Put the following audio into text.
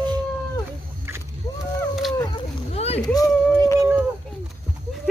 Ulitin mo.